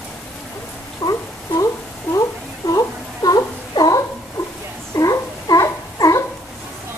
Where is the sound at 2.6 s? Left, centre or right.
Left.